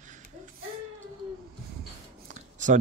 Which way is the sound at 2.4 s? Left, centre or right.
Right.